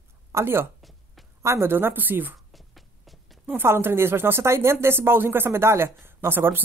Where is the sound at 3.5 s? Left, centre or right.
Right.